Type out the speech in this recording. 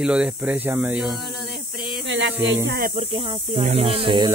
Y lo desprecia, me dijo. Yo no lo desprecio. La quecha de porque es así. Yo no sé.